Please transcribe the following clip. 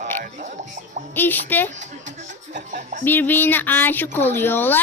İşte birbirine aşık oluyorlar.